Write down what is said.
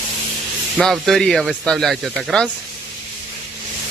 На авторія виставлять отак раз.